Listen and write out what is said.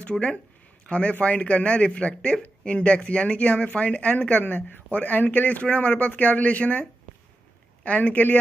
Student? हमें find करना है रिफ्रैक्टिव इंडेक्स, यानी कि हमें फाइंड एन करना है। और एन के लिए स्टूडेंट हमारे पास क्या रिलेशन है? एन के लिए।